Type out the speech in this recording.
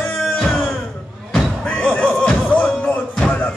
Mehl ist gesund und voller.